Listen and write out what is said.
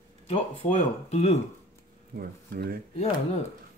Oh, foil blue. Where? Really? Yeah, look.